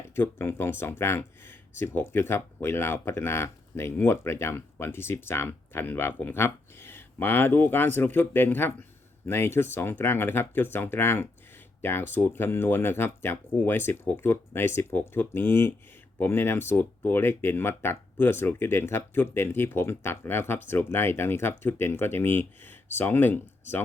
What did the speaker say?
ชุดตรงๆ2ตาราง 16 ชุดครับหวยลาวพัฒนาในงวดประจำวันที่ 13 ธันวาคมครับ มาดูการสรุปชุดเด่นครับ ในชุด 2 ตารางกันนะครับ ชุด 2 ตาราง จากสูตรคำนวณนะครับ จับคู่ไว้ 16 ชุดใน 16 ชุดนี้ ผมแนะนำสูตรตัวเลขเด่นมาตัดเพื่อสรุปชุดเด่นครับ ชุดเด่นที่ผมตัดแล้วครับ สรุปได้ดังนี้ครับ ชุดเด่นก็จะมี 2 1 2